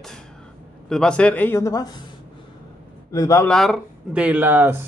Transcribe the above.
Les va a hacer... Ey, ¿dónde vas? Les va a hablar de las...